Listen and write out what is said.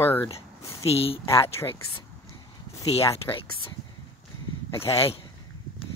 Word, theatrics. Theatrics. Okay?